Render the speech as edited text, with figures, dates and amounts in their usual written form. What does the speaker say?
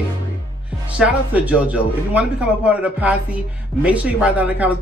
Shout out to JoJo. If you want to become a part of the posse, make sure you write down in the comments.